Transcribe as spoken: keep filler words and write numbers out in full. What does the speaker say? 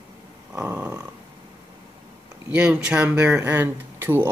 Uh, Yam chamber and two.